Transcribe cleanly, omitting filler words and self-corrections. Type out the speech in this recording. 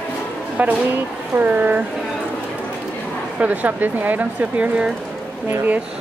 About a week for the ShopDisney items to appear here, maybe-ish.